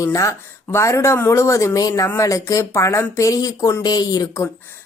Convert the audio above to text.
வருடம் முழுவதுமே நம்மளுக்கு பணம் பெருகி கொண்டே இருக்கும்.